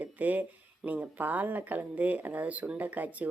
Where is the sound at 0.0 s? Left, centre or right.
Right.